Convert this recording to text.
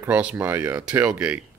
Across my tailgate.